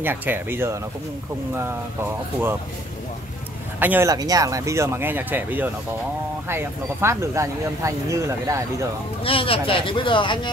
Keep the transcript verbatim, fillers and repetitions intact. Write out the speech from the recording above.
Nhạc trẻ bây giờ nó cũng không có phù hợp. Đúng không? Anh ơi, là cái nhạc này bây giờ mà nghe nhạc trẻ bây giờ nó có hay không? Nó có phát được ra những cái âm thanh như là cái đài bây giờ không? Nghe nhạc trẻ thì bây giờ anh.